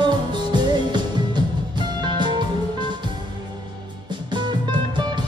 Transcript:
Stay.